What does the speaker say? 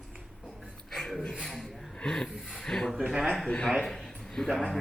ทุกคนเคยใช้ไหมเคยใช้รู้จักไหม?